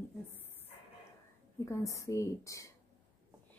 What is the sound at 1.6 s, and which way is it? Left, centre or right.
A woman's voice, left.